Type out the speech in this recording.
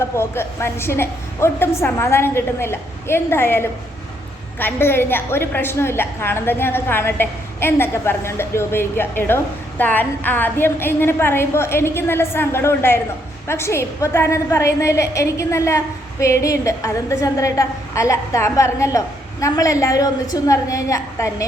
പോക്ക് മനുഷ്യന് ഒട്ടും സമാധാനം കിട്ടുന്നില്ല. എന്തായാലും കണ്ടു കഴിഞ്ഞാൽ ഒരു പ്രശ്നവുമില്ല, കാണുന്നെങ്കിൽ അങ്ങ് കാണട്ടെ എന്നൊക്കെ പറഞ്ഞുകൊണ്ട് രൂപ ഇരിക്കുക. എടോ, താൻ ആദ്യം ഇങ്ങനെ പറയുമ്പോൾ എനിക്ക് നല്ല സങ്കടം ഉണ്ടായിരുന്നു. പക്ഷേ ഇപ്പോൾ താനത് പറയുന്നതിൽ എനിക്ക് നല്ല പേടിയുണ്ട്. അതെന്താ ചന്ദ്രേട്ടാ? അല്ല, താൻ പറഞ്ഞല്ലോ നമ്മളെല്ലാവരും ഒന്നിച്ചു എന്ന് പറഞ്ഞു കഴിഞ്ഞാൽ തന്നെ.